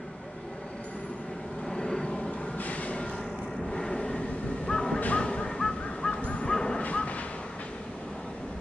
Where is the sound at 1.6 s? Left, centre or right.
Centre.